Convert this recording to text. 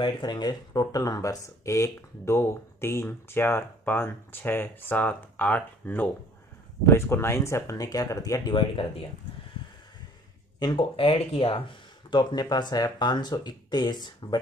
Divide करेंगे total numbers 1 2 3 4 5 6 7 8 9, तो इसको 9 से अपन ने क्या कर दिया, डिवाइड कर दिया। इनको ऐड किया तो अपने पास आया 531।